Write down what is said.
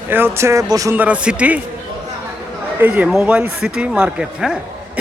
এ হচ্ছে বসুন্ধরা সিটি, এই যে mobile city market. হ্যাঁ,